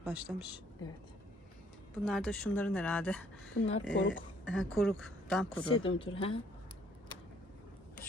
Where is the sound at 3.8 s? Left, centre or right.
Left.